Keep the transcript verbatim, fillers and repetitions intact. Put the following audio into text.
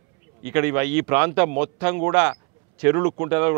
ఇక్కడ ఇవ- ఈ ప్రాంతం మొత్తం కూడా చెరువులు, కుంటలు.